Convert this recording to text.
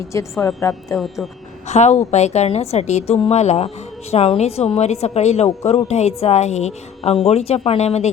निश्चित फळ प्राप्त होतो. हा उपाय करण्यासाठी तुम्हाला श्रावणी सोमवारी सकाळी लवकर उठायचं आहे. आंघोळीच्या पाण्यामध्ये.